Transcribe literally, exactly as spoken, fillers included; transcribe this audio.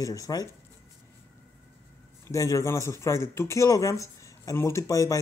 Right? Then you're gonna subtract the two kilograms and multiply by